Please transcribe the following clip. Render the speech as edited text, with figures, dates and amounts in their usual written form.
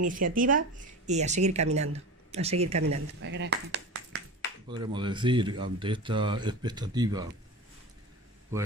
Iniciativa y a seguir caminando, a seguir caminando. Pues gracias. ¿Qué podremos decir ante esta expectativa? Pues